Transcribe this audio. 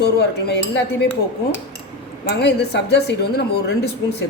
சோர்வாக இருக்கலாமா, எல்லாத்தையுமே போக்கும். வாங்க, இந்த சப்ஜா சீடு வந்து நம்ம ஒரு 2 ஸ்பூன் சேர்த்து.